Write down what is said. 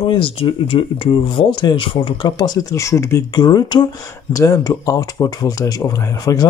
Always the voltage for the capacitor should be greater than the output voltage over here. For example,